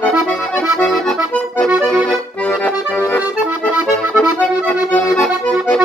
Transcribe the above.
(no speech)